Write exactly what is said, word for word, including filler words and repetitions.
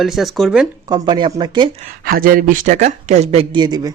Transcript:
Recharge করবেন, company আপনাকে হাজার বিশ টাকা ক্যাশব্যাক দিয়ে দিবে।